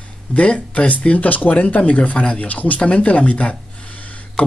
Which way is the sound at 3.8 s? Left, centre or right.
Left.